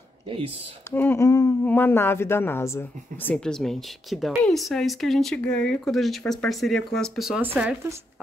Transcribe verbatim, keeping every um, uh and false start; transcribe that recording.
E é isso. Um, um, uma nave da NASA, simplesmente. Que dá. É isso, é isso que a gente ganha quando a gente faz parceria com as pessoas certas.